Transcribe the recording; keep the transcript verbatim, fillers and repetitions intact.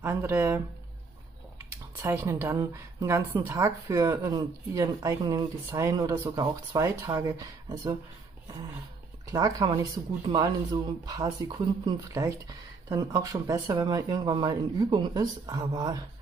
Andere zeichnen dann einen ganzen Tag für ihren eigenen Design oder sogar auch zwei Tage. Also äh, klar kann man nicht so gut malen in so ein paar Sekunden, vielleicht dann auch schon besser, wenn man irgendwann mal in Übung ist, aber